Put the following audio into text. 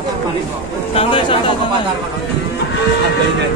Santai, santai, santai.